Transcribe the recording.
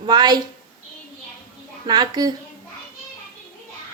வாய், நாக்கு.